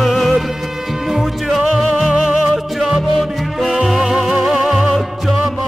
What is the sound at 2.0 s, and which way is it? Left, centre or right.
Music, right.